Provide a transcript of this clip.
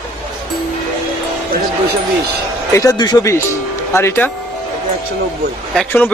এটা 220। এটা 220। আর এটা? এটা 190। 190।